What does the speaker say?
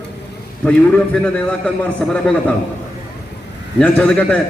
ഇപ്പൊ UDFന്റെ നേതാക്കന്മാർ സമരമുഖത്താണ്. ഞാൻ ചോദിക്കട്ടെ,